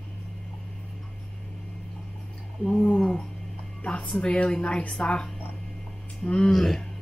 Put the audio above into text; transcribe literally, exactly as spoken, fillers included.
Ooh, that's really nice, that. Mm.